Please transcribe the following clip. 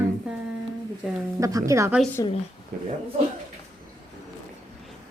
그죠. 나 밖에 나가 있을래. 그래요?